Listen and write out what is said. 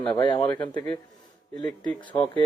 না ভাই, আমার এখান থেকে ইলেকট্রিক সকেট।